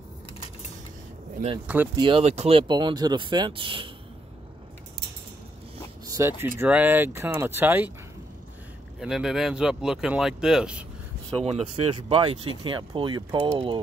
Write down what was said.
And then clip the other clip onto the fence. Set your drag kind of tight. And then it ends up looking like this. So when the fish bites, he can't pull your pole